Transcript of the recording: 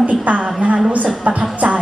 ติดตามนะคะรู้สึกประทับใจ